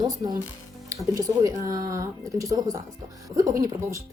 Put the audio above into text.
Відносно тимчасового захисту. Ви повинні продовжити.